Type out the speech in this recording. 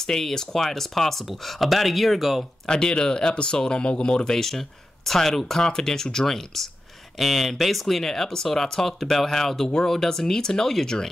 Stay as quiet as possible. About a year ago, I did an episode on Mogul Motivation titled Confidential Dreams. And basically in that episode, I talked about how the world doesn't need to know your dream.